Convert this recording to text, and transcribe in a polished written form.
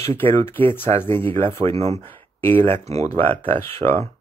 Sikerült 204-ig lefogynom életmódváltással.